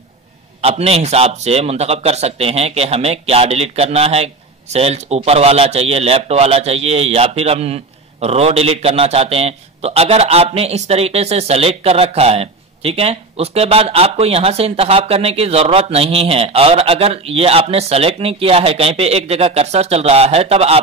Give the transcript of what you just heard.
अपने हिसाब से मुंतखब कर सकते हैं कि हमें क्या डिलीट करना है, सेल्स ऊपर वाला चाहिए, लेफ्ट वाला चाहिए, या फिर हम रो डिलीट करना चाहते हैं। तो अगर आपने इस तरीके से सेलेक्ट कर रखा है, ठीक है, उसके बाद आपको यहाँ से इंतखाब करने की ज़रूरत नहीं है। और अगर ये आपने सेलेक्ट नहीं किया है, कहीं पे एक जगह कर्सर चल रहा है, तब आप।